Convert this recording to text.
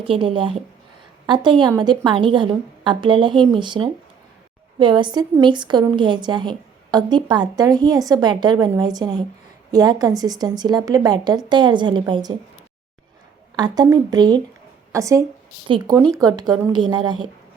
केलेले आहे. आता यामध्ये पाणी घालून आपल्याला हे मिश्रण व्यवस्थित मिक्स करून घ्यायचे आहे. अगदी पातळही असं बॅटर बनवायचे नाही. या कन्सिस्टन्सीला आपले बॅटर तयार झाले पाहिजे. आता मी ब्रेड असे त्रिकोणी कट करून घेणार आहे.